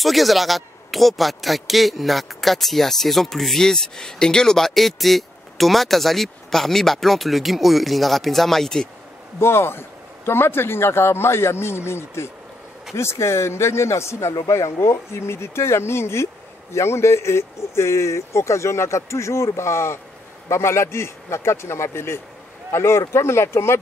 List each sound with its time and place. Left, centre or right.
0.0 s a man's voice: centre
9.4 s speech: left